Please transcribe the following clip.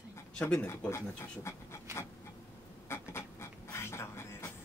喋んないとこうやってなっちゃうでしょ。はい、ダメです。